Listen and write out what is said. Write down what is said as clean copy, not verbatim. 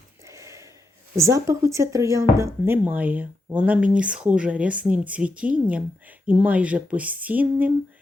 Запаху ця троянда не має. Вона мені схожа рясним цвітінням і майже постійним.